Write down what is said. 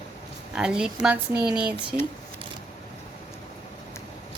আর lip mask নিয়ে নিয়েছি।